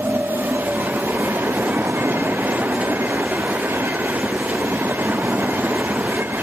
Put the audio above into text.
(no speech)